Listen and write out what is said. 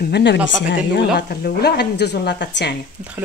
كملنا بنيتي، ها هي اللاطه الأولى، عاد ندوزو اللاطه الثانية. ندخلو.